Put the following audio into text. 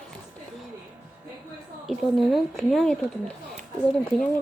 이번에는 그냥 해도 됩니다. 이거는 그냥.